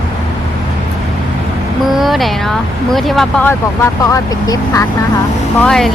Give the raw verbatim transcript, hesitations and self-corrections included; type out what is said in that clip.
มื้อไหนเนาะมื้อที่ว่าป้าอ้อยบอกว่าป้าอ้อยไปเก็บผักนะคะป้าอ้อย